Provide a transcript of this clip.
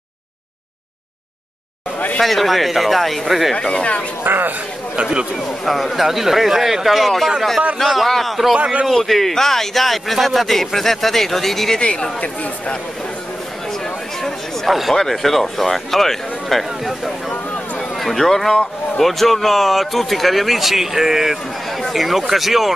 Fai le domande, dai. Presentalo. Ah, dillo tu. No, dai, dillo. Presentalo, No, 4 minuti. Vai, dai, presenta te, lo devi dire te l'intervista. Oh, guarda che sei tosto, eh. Vabbè. Buongiorno. Buongiorno a tutti cari amici, in occasione